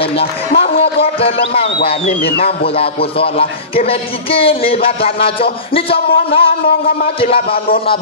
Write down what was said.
Mamwekotele mangwa nĩ mĩnyambũ ya kũsola. Kĩveti kĩĩ nĩ vata nakyo, nĩkyo monaa nongama kĩla vandũ na.